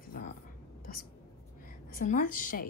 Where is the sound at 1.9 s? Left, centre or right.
Left.